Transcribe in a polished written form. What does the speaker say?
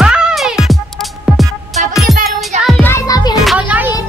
पापा के पैरों में जा रही है। और गाइस।